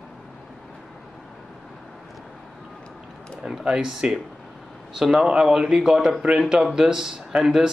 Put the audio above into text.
And I save. So now I've already got a print of this and this.